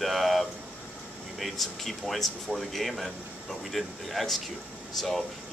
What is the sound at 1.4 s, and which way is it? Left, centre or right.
Speech, centre.